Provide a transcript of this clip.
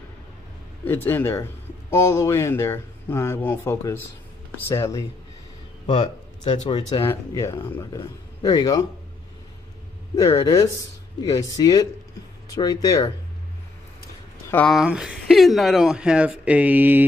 It's in there, all the way in there. I won't focus, sadly, but that's where it's at. Yeah, I'm not gonna. There you go. There it is. You guys see it? It's right there. And I don't have a.